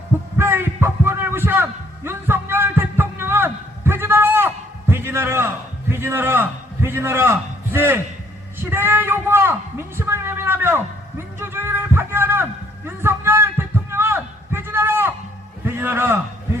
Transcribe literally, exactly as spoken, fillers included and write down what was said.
국회 입법권을 무시한 윤석열 대통령은 퇴진하라! 퇴진하라! 퇴진하라! 퇴진하라! 퇴진! 시대의 요구와 민심을 외면하며 민주주의를 파괴하는 윤석열 대통령은 퇴진하라! 퇴진하라!